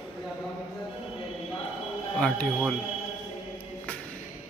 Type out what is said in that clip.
Party hall.